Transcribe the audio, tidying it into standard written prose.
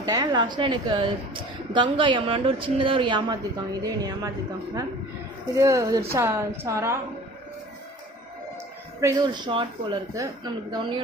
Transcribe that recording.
லாஸ்ட்டாக எனக்கு கங்கா யமுனான்னு ஒரு சின்னதாக ஒரு ஏமாற்றிருக்காங்க. இதே என்னை ஏமாற்றிருக்காங்க. இது ஒரு சாரா. அப்புறம் இது ஒரு ஷார்ட் போல் இருக்குது. நம்மளுக்கு ஒன்றே.